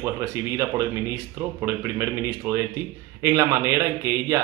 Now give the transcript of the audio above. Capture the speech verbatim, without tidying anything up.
Fue recibida por el ministro, por el primer ministro de Haití, en la manera en que ella.